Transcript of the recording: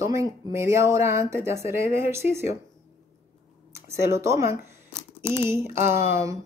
Tomen media hora antes de hacer el ejercicio. Se lo toman y